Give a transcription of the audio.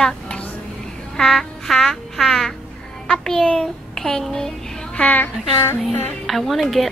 Ha ha ha. Up here, Kenny. Ha ha. Actually, I want to get